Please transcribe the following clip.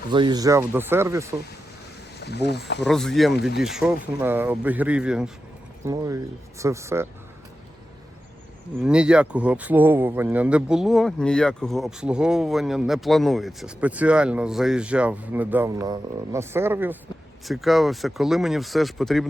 Заїжджав до сервісу, був роз'єм, відійшов на обігріві. Ну і це все. Ніякого обслуговування не було, ніякого обслуговування не планується. Спеціально заїжджав недавно на сервіс, цікавився, коли мені все ж потрібно.